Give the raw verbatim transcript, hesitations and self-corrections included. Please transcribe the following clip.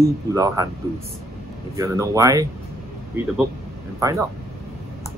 Pulau Hantus. If you want to know why, read the book and find out.